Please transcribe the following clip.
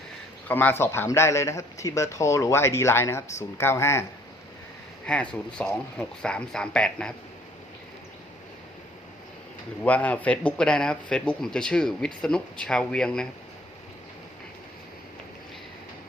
เข้ามาสอบถามได้เลยนะครับ ที่เบอร์โทรหรือว่า ID Line นะครับ 095 502 6338 นะครับ หรือว่า Facebook ก็ได้นะครับ Facebook ผมจะชื่อวิษณุชาวเวียงนะครับ